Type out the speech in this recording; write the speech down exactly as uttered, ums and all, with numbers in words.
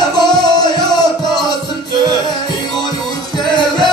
Moje srce i moju.